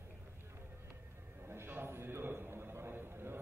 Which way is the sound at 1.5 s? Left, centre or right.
Right.